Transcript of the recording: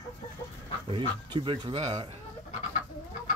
But he's too big for that.